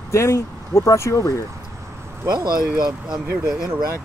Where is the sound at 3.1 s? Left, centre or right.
Centre.